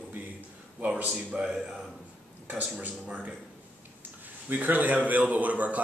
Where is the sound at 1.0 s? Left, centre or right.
Right.